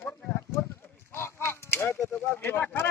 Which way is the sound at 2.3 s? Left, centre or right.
Left.